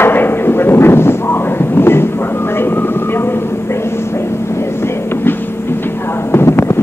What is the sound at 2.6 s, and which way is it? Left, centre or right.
Train, left.